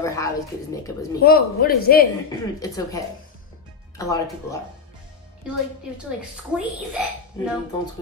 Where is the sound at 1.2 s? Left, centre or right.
Left.